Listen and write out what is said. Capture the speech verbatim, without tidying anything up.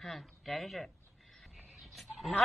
嗯，真是。老。